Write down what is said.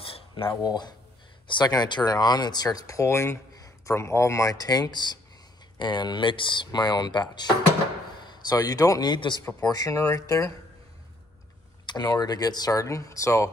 And that will, the second I turn it on, it starts pulling from all my tanks and mix my own batch. So you don't need this proportioner right there in order to get started. So